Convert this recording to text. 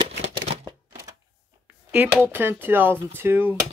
April 10th, 2002.